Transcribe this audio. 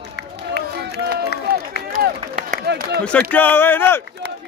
It's a going up!